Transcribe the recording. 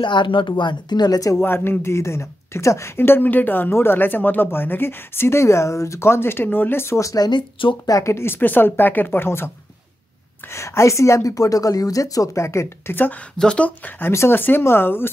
Are not warned, तिनीहरूलाई चाहिँ warning दिइँदैन, ठिक छ। इन्टरमिडिएट नोडहरूलाई चाहिँ मतलब भएन कि सिधै कन्जेस्टेड नोडले सोर्सलाई नै चोक packet, special packet पठाउँछ। ICMP protocol uses choke packet, ठिक छ। जस्तो हामीसँग सेम।